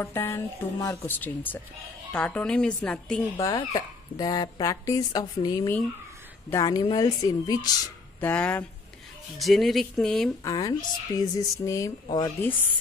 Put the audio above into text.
Important 2-mark questions. Tautonym is nothing but the practice of naming the animals in which the generic name and species name are the